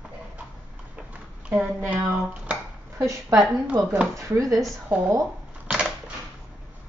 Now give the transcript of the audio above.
And now push button will go through this hole.